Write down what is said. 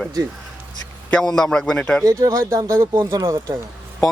জি। কেমন দাম রাখবেন এটার? এটার ভাই দাম থাকবে 55,000 টাকা।